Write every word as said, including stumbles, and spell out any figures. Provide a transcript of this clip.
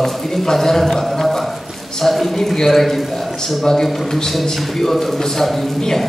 Ini pelajaran, Pak. Kenapa? Saat ini negara kita sebagai produsen C P O terbesar di dunia.